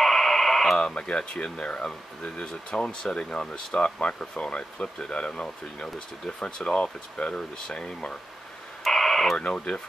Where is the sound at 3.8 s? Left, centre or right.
Left.